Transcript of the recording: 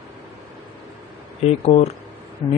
एक और।